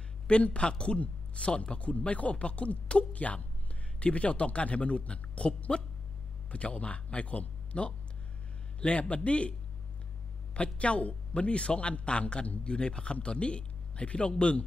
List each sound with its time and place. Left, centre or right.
0.3 s speech: left